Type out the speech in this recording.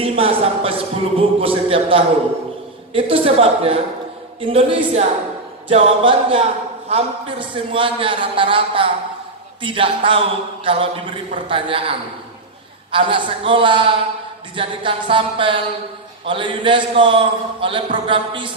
5 sampai 10 buku setiap tahun. Itu sebabnya Indonesia jawabannya hampir semuanya rata-rata tidak tahu kalau diberi pertanyaan. Anak sekolah dijadikan sampel oleh UNESCO, oleh program PISA.